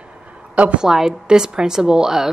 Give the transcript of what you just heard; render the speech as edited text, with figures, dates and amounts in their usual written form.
applied this principle of